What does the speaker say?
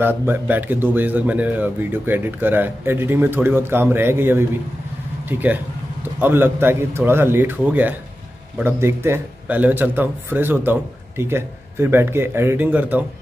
रात बैठ के 2 बजे तक मैंने वीडियो को एडिट करा है। एडिटिंग में थोड़ी बहुत काम रह गई अभी भी, ठीक है। तो अब लगता है कि थोड़ा सा लेट हो गया है, बट अब देखते हैं। पहले मैं चलता हूँ, फ्रेश होता हूँ, ठीक है, फिर बैठ के एडिटिंग करता हूँ।